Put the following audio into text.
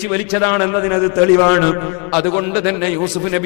വലിച്ചതാണെന്നതിനത് തെളിവാണ്. അതുകൊണ്ട് തന്നെ യൂസുഫ് നബി